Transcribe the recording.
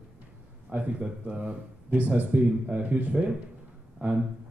I think that this has been a huge fail, and